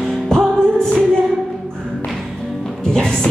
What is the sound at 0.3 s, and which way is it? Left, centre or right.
Music, centre.